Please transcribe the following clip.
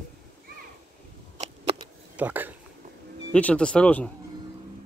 Так. Ричард, осторожно.